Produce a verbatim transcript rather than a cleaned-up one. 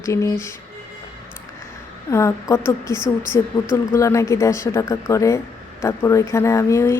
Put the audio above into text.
জিনিস, কত কিছু উঠছে। পুতুলগুলা নাকি দেড়শো টাকা করে। তারপর ওইখানে আমি ওই।